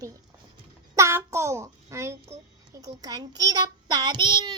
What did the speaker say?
따가워. 아이고, 이거 간지럽다링.